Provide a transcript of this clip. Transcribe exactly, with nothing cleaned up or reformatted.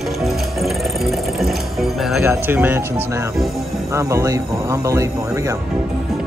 Man, I got two mansions now. Unbelievable, unbelievable. Here we go.